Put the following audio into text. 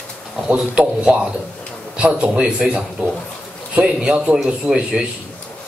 或是动画的，它的种类非常多。所以你要做一个数位学习。